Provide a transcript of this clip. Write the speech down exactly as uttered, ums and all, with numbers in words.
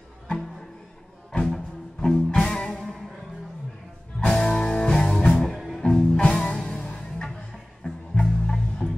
(no speech)